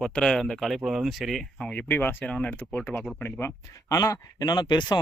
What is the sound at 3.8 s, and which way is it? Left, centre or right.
Speech, left.